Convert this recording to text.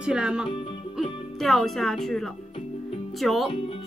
起来吗？掉下去了。9。